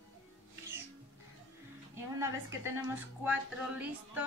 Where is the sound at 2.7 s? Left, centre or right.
Centre.